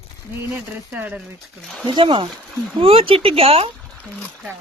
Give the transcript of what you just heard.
నేనే dress order పెట్టుకున్నా. నిజమా? ఊ చిట్టిగా. ఇంకా.